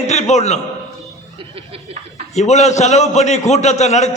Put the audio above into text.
Entry போடணும். இவ்வளவு செலவு பண்ணி கூட்டத்தை நடத்தி.